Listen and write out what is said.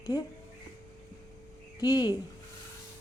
কি? কি?